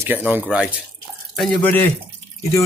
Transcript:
Getting on great. And your buddy, you doing?